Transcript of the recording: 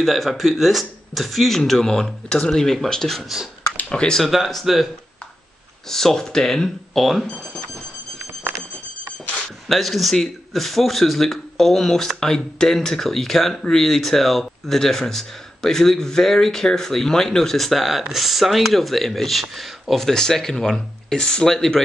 That if I put this diffusion dome on, it doesn't really make much difference. Okay, so that's the Softden on. Now as you can see, the photos look almost identical. You can't really tell the difference. But if you look very carefully, you might notice that at the side of the image of the second one, it's slightly brighter.